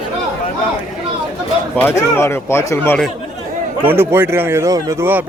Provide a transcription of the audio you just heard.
பாய்ச்சல் மாடு, பாய்ச்சல் மாடு கொண்டு போயிட்டு இருக்காங்க. ஏதோ மெதுவாக.